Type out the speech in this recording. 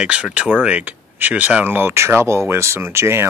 Eggs for Turig. She was having a little trouble with some jam.